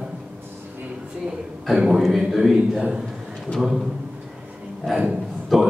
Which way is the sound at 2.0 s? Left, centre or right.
Centre.